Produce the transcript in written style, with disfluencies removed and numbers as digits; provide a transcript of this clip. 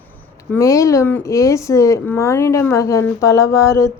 மேலும் இயேசு, மானிடமகன் பலவாறு.